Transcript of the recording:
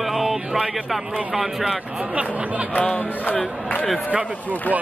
At home, probably get that pro contract. It's coming to a close.